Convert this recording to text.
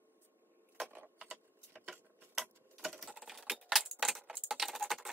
(no speech)